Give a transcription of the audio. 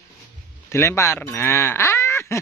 Dilempar. Nah, ah.